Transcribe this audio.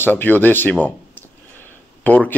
San Pío X. Porque